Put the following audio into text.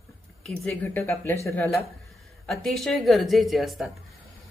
की जे घटक आपल्या शरीराला अतिशय गरजेचे असतात.